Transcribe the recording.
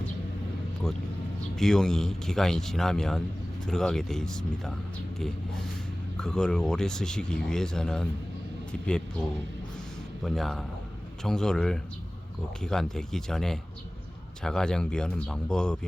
그 비용이 기간이 지나면 들어가게 돼 있습니다. 이게 그거를 오래 쓰시기 위해서는 DPF 청소를 그 기간 되기 전에 자가정비하는 방법이.